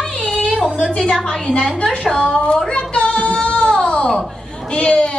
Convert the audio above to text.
欢迎我们的最佳华语男歌手热狗，耶！